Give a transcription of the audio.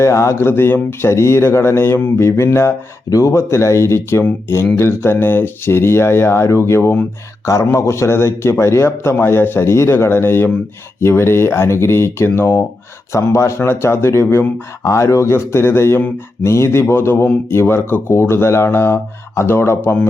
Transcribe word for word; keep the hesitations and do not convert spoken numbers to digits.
ആകൃതിയും ശരീരഘടനയും വിഭിന്ന രൂപത്തിലായിരിക്കും. എങ്കിൽ തന്നെ ശരിയായ ആരോഗ്യവും കർമ്മകുശലതയ്ക്ക് പര്യാപ്തമായ ശരീരഘടനയും ഇവരെ അനുഗ്രഹിക്കുന്നു. സംഭാഷണ ചാതുര്യവും ആരോഗ്യസ്ഥിരതയും നീതിബോധവും ഇവർക്ക് കൂടുതലാണ്. അതോടൊപ്പം.